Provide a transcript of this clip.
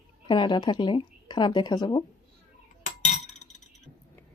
ফেনাটা থাকলে খারাপ দেখা যাব।